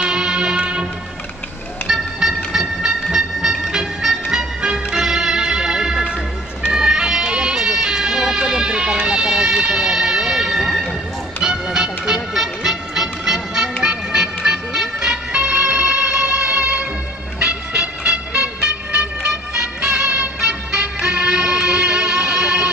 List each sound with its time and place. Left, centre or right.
0.0 s music: centre
1.9 s train: centre
6.7 s music: centre
15.0 s music: right
17.4 s train: right